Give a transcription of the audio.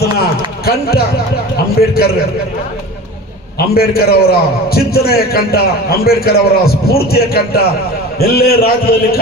ಕಂಠ ಅಂಬೇಡ್ಕರ್, ಅಂಬೇಡ್ಕರ್ ಅವರ ಚಿಂತನೆಯ ಕಂಠ, ಅಂಬೇಡ್ಕರ್ ಅವರ ಸ್ಫೂರ್ತಿಯ ಕಂಠ ಎಲ್ಲೇ ರಾಜ್ಯದಲ್ಲಿ.